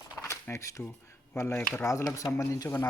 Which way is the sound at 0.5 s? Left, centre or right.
Left.